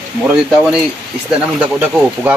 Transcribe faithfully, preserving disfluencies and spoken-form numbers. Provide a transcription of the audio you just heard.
Mura jud tawa ni isda namong dako-dako, puga.